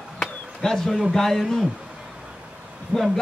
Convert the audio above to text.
Gad jan yo gaye nou. Frè m.